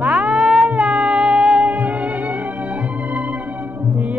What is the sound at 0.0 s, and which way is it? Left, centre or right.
Music, centre.